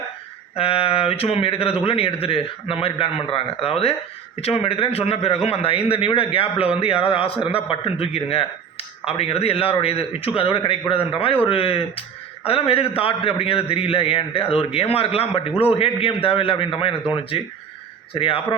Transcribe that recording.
விச்சுமம் எடுக்கிறதுக்குள்ளே நீ எடுத்துரு, அந்த மாதிரி பிளான் பண்ணுறாங்க. அதாவது விச்சுமம் எடுக்கிறேன்னு சொன்ன பிறகும் அந்த 5 நிமிட கேப்பில் வந்து யாராவது ஆசை இருந்தால் பட்டுன்னு தூக்கிடுங்க அப்படிங்கிறது எல்லாரோடைய இது. விச்சுக்கு அதோட கிடைக்கக்கூடாதுன்ற மாதிரி ஒரு அதெல்லாம் எதுக்கு தாட் அப்படிங்கிறது தெரியல ஏன்ட்டு. அது ஒரு கேமாக இருக்கலாம், பட் இவ்வளோ ஹேட் கேம் தேவையில்லை அப்படின்ற மாதிரி எனக்கு தோணுச்சு. சரியா? அப்புறம்.